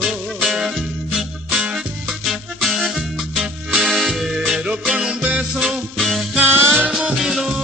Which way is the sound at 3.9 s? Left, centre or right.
Centre.